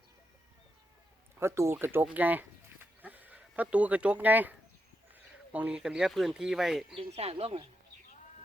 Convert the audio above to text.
ประตูกระจกไง ประตูกระจกไง มองนี้ก็เหลือพื้นที่ไว้ ดึงสร้างลงอะ